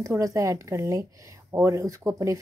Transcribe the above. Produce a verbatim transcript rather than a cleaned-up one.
थोड़ा सा ऐड कर लें और उसको अपने।